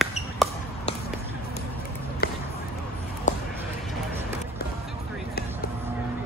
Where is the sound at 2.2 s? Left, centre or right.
Left.